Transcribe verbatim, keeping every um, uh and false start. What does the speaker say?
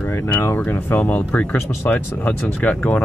Right now, we're gonna film all the pretty Christmas lights that Hudson's got going